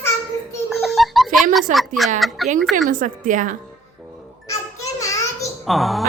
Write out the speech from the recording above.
Famous ಆಗ್ತೀಯಾ? ಹೆಂಗ್ famous ಆಗ್ತೀಯಾ?